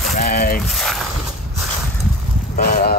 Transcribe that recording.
Right. But